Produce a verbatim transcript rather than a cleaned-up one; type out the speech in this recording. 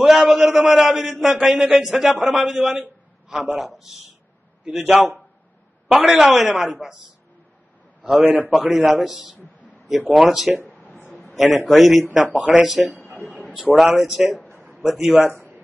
જોયા વગર તમારે આવી રીતના કઈ ને કઈ સજા ફરમાવી દેવાની? હા, બરાબર. કીધું જાઓ, પકડી લાવો એને મારી પાસે. હવે એને પકડી લાવે છે. એ કોણ છે, એને કઈ રીતના પકડે છે, છોડાવે છે, બધી વાત.